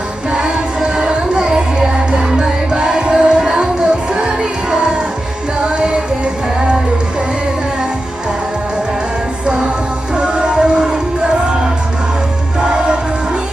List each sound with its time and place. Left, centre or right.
0.3 s music: right
10.2 s music: right
12.5 s music: right